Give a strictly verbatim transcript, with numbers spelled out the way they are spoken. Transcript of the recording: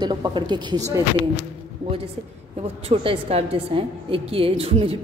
लोग पकड़ के खींच लेते हैं वो, जैसे वो छोटा स्कार्फ जैसा है, एक ही है जो मेरी।